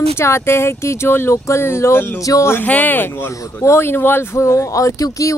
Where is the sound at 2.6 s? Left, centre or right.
Left.